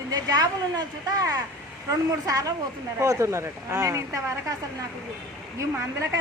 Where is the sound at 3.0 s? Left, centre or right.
Right.